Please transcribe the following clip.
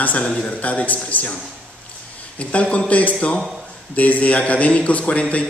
A la libertad de expresión. En tal contexto, desde Académicos 43.